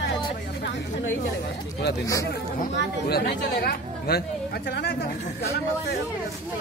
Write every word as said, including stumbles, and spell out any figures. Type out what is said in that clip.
पूरा दिन पूरा नहीं चलेगा। चलाना है।